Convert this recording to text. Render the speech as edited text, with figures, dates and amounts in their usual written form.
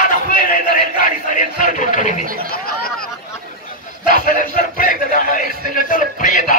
د خولې نه یې د ریل ګاډي سلینسر جوړ کړی دی. دا سلینسر پرېږده، دا اکسلیټر پرېږده.